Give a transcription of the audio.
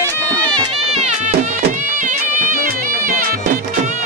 (no speech)